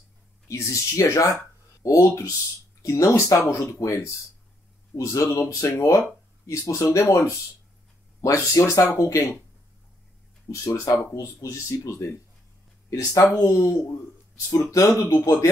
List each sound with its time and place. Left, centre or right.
0.5 s speech: left
8.2 s speech: left
10.5 s speech: left
13.1 s speech: left